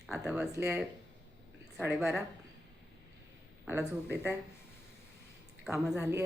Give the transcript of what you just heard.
आता वाजले आहे 12:30. मला झोप येत आहे. कामं झाली.